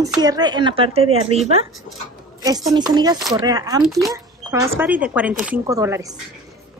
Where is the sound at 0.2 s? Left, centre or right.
Centre.